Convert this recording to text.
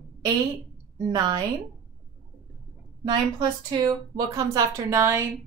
8, 9. 9 plus 2, what comes after 9?